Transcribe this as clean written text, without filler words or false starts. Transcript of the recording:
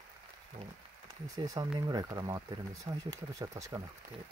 そう、平成3年ぐらいから回ってるんで、最初来た年は確かなくて。